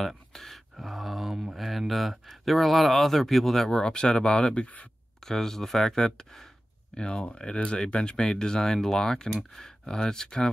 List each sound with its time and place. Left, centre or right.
0.3 s speech: centre
0.7 s speech: centre
3.6 s speech: centre
5.2 s speech: centre